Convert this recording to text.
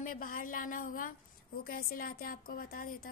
हमें बाहर लाना होगा। वो कैसे लाते हैं आपको बता देता हूँ।